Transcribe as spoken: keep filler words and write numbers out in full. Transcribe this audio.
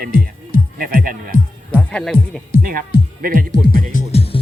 MD ฮะแม่ไฟแผ่นเหนือ เหรอแผ่นอะไรของพี่เนี่ย นี่ครับไม่แผ่นญี่ปุ่นมาจากญี่ปุ่น